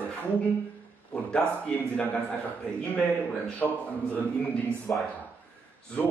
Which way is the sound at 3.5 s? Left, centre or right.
Left.